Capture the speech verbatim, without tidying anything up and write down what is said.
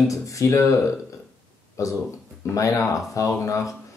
Viele, also meiner Erfahrung nach,